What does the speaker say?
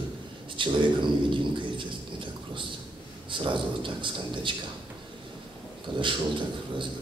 С человеком-невидимкой это не так просто. Сразу вот так, с кондачка. Подошел так,